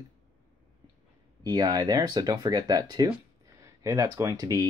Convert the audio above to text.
EI there, so don't forget that too. Okay, that's going to be